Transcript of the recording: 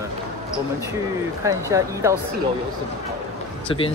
我们去看一下1到4楼有什么好了。这边。